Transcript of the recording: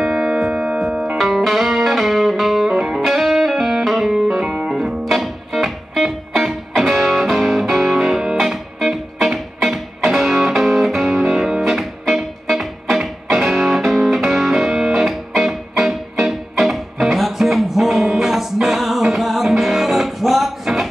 I came home last night about 9 o'clock.